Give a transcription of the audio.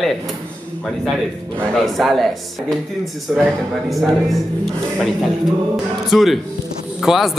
Manizales. Manizales. Argentinci so rekli Manizales. Manizales. Curi, kva zdaj?